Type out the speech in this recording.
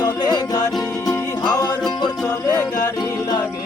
চলে গাড়ি, হাওয়ার উপর চলে গাড়ি লাগে।